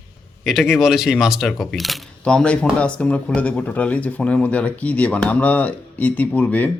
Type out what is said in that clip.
এটাকেই বলে সেই মাস্টার কপি। তো আমরা এই ফোনটা আজকে আমরা খুলে দেখবো টোটালি, যে ফোনের মধ্যে আর কী দিয়ে বানায়। আমরা ইতিপূর্বে